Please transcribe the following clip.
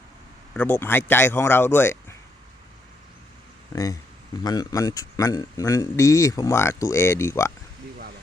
ระบบหายใจของเราด้วย นี่มันดีผมว่าตู้แอร์ดีกว่า ดีกว่าบ่